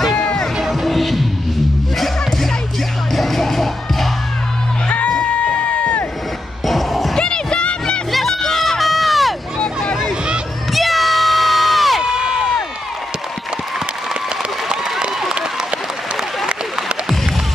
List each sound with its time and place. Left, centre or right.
0.8 s music: centre
3.2 s music: centre
4.8 s music: left
5.2 s a sound: left
6.6 s music: centre
7.2 s a sound: left
8.3 s music: centre
8.8 s a sound: centre
10.7 s crowd: centre
12.0 s crowd: right